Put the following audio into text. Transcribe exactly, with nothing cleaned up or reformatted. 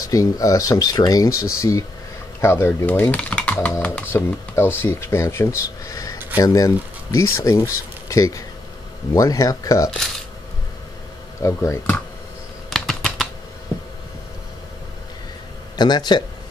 Testing uh, some strains to see how they're doing, uh, some L C expansions, and then these things take one half cup of grain, and that's it.